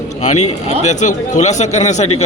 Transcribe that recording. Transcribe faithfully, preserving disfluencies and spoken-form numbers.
आणि त्याचं खुलासा करण्यासाठी.